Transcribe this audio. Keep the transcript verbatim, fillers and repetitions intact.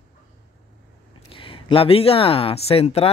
La viga central.